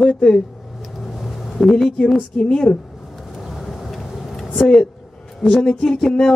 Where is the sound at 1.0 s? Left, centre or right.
Centre.